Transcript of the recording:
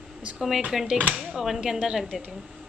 इसको मैं 1 घंटे के लिए ओवन के अंदर रख देती हूँ।